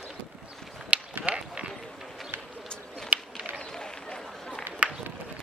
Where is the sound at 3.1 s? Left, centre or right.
Right.